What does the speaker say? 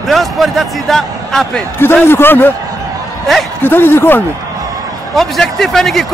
Rayon Sport idatsinda APR. Twitege igikombe. Eh? Twitege igikombe. Objectif ni igikombe.